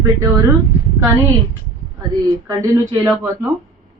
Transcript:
పెట్టేవారు, కానీ అది కంటిన్యూ చేయలేకపోతున్నాం.